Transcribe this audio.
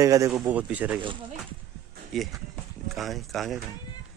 देखो बहुत पीछे रह गया ये, कहाँ है, कहाँ गया, कहाँ?